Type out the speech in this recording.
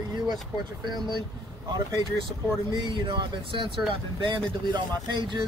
You, I support your family. All the patriots supporting me. You know, I've been censored. I've been banned. They delete all my pages.